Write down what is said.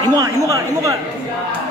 Imo ka, imo ka, imo ka.